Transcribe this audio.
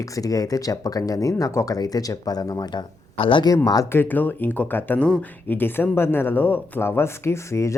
ఫిక్స్డ్గా అయితే చెప్పకండి అని నాకు ఒకరైతే చెప్పారన్నమాట. అలాగే మార్కెట్లో ఇంకొక అతను ఈ డిసెంబర్ నెలలో ఫ్లవర్స్కి సీజన్.